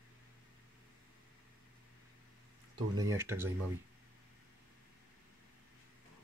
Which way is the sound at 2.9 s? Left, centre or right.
Centre.